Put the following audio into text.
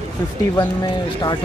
51 में स्टार्ट।